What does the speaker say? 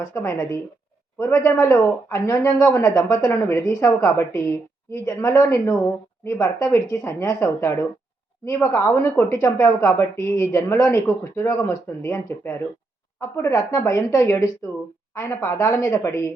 మస్కమైనది. పూర్వజన్మలో అన్యోన్యంగా ఉన్న దంపతులను విడదీశావు కాబట్టి ఈ జన్మలో నిన్ను నీ భర్త విడిచి సన్యాసి అవుతాడు. నీ ఒక ఆవును కొట్టి చంపావు కాబట్టి ఈ జన్మలో నీకు కుష్ఠరోగం వస్తుంది అని చెప్పారు. అప్పుడు రత్న భయంతో ఏడుస్తూ ఆయన పాదాల మీద పడి.